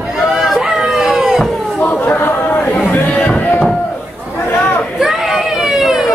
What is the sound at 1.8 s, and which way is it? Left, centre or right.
Chatter, left.